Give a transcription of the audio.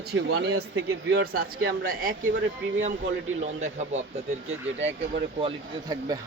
One years থেকে viewers, আজকে আমরা একেবারে premium quality loan দেখাবো আপনাদেরকে, যেটা একেবারে কোয়ালিটিতে থাকবে।